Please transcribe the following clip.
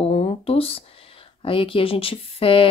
Pontos. Aí, aqui a gente fecha.